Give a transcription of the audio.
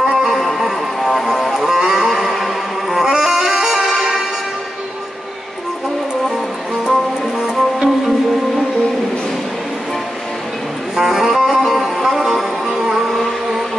(no speech)